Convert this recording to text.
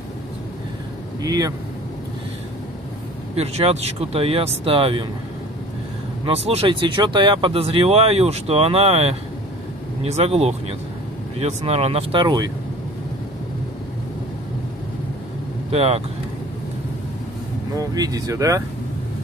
И перчаточку-то и оставим. Но слушайте, что-то я подозреваю, что она не заглохнет. Придется, наверное, на второй. Так. Ну, видите, да?